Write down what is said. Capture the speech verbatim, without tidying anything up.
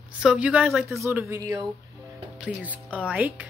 So if you guys like this little video, please like,